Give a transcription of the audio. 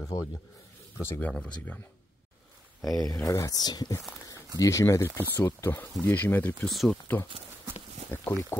Le foglie. Proseguiamo, proseguiamo. Ragazzi, 10 metri più sotto, 10 metri più sotto. Eccoli qua.